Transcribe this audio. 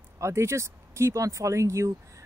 Or they just keep on following you.